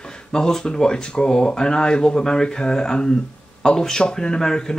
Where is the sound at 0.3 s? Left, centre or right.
Centre.